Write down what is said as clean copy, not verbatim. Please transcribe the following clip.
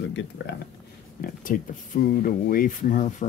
So get the rabbit. I'm gonna take the food away from her for